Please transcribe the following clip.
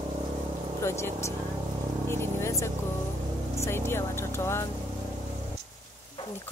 Project ili niweze kusaidia watoto wangu.